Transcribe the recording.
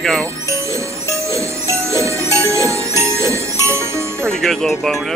Go. Pretty good little bonus.